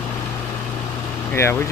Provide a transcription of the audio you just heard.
Yeah, we